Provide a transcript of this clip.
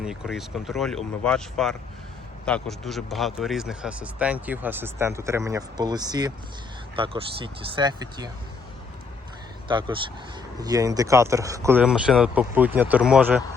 Круїз-контроль, омивач фар. Також дуже багато різних асистентів, асистент утримання в полосі, також City Safety. Також є індикатор, коли машина попутня торможе.